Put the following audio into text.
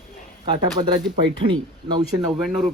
काठापदराची Paithani 999.